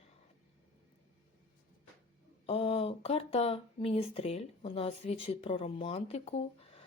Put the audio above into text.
Карта Міністрель, вона свідчить про романтику.